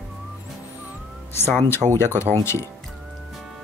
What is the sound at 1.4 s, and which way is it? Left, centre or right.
Speech, left.